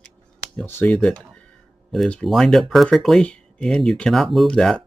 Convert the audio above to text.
You'll see that it is lined up perfectly and you cannot move that.